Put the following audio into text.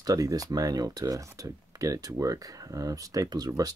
Study this manual to get it to work. Staples are rusty.